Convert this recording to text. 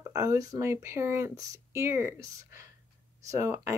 I was my parents' ears. So I